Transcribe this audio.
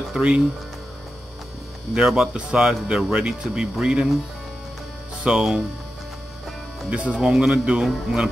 Three, they're about the size they're ready to be breeding. So this is what I'm gonna do. I'm gonna